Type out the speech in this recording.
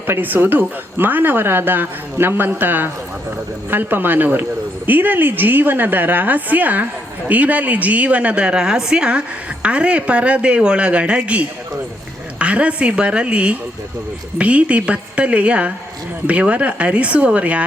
ಪಡಿಸುವುದು ಮಾನವರಾದ ನಮ್ಮಂಥ ಅಲ್ಪಮಾನವರು. ಇರಲಿ ಜೀವನದ ರಹಸ್ಯ, ಇರಲಿ ಜೀವನದ ರಹಸ್ಯ ಅರೆ ಪರದೆ ಒಳಗಡಗಿ, ಅರಸಿ ಬರಲಿ ಬೀದಿ ಬತ್ತಲೆಯ ಬೆವರ ಅರಿಸುವವರು.